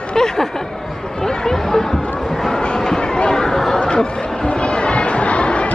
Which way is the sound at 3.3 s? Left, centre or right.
Centre.